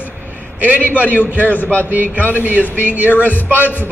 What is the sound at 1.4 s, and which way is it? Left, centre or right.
Speech, left.